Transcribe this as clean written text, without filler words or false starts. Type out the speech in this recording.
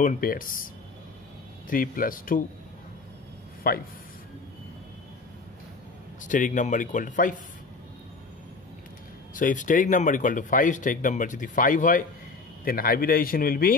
Lone pairs 3 plus 2, 5. Steric number equal to 5. So if steric number equal to 5, steric number যদি 5 হয়, then hybridization will be